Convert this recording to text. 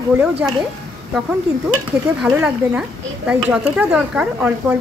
গলেও যাবে, তখন কিন্তু খেতে ভালো লাগবে না। তাই যতটা দরকার অল্প অল্প।